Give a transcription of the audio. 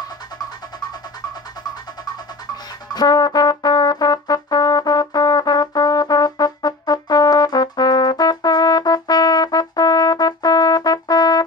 (no speech)